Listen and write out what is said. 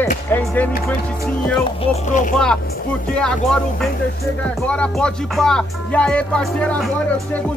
É delinquente sim, eu vou provar, porque agora o Vender chega agora, pode pá. E aí, parceiro, agora eu chego.